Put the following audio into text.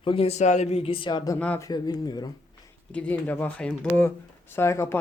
Bugün Salih bilgisayarda ne yapıyor bilmiyorum. Gideyim de bakayım. Bu Psychopath.